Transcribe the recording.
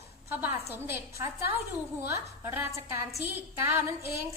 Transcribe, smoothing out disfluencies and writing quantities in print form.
พระบาทสมเด็จพระเจ้าอยู่หัวรัชกาลที่ 9 นั่นเอง